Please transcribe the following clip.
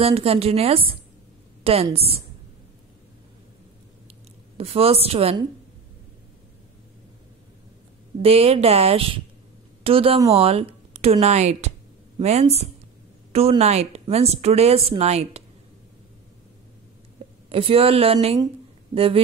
Present continuous tense. The first one, they dash to the mall tonight, means tonight, means today's night. If you are learning the